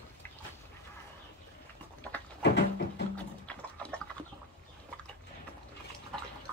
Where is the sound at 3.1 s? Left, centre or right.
Centre.